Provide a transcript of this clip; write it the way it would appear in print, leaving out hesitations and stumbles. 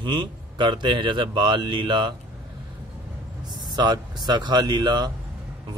ही करते हैं, जैसे बाल लीला, सखा लीला।